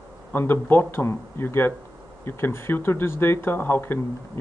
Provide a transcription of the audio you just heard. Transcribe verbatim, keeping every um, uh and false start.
On the bottom you get, you can filter this data. How can